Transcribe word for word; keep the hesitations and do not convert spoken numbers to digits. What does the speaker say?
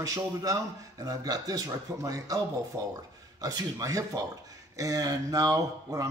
My shoulder down, and I've got this where I put my elbow forward, excuse me, my hip forward. And now what I'm